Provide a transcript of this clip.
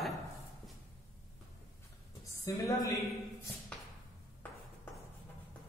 है। सिमिलरली।